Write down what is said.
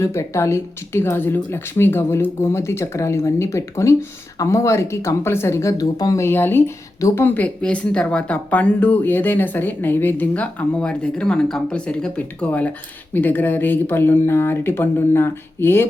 పెట్టాలి. చిట్టి గాజులు, లక్ష్మీ గవ్వలు, గోమతి చక్రాలు ఇవన్నీ పెట్టుకొని అమ్మవారికి కంపల్సరిగా ధూపం వేయాలి. ధూపం వేసిన తర్వాత పండు ఏదైనా సరే నైవేద్యంగా అమ్మవారి దగ్గర మనం కంపల్సరిగా పెట్టుకోవాలి. మీ దగ్గర రేగి పళ్ళున్నా, అరటి పండున్నా, ఏ